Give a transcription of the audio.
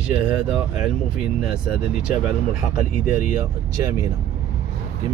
هذا علموا فيه الناس، هذا اللي تابع للملحقه الإدارية الثامنة.